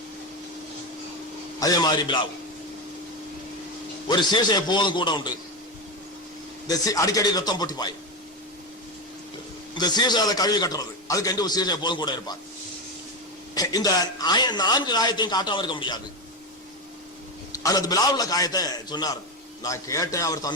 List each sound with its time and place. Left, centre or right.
1.5 s a man's voice: centre
4.1 s a man's voice: centre
6.7 s a man's voice: centre
9.7 s a man's voice: centre
13.5 s a man's voice: centre
17.5 s a man's voice: centre